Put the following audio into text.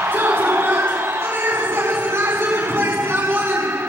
Talk to me, man. Let me ask you something. This is a nice looking place, and I'm wondering.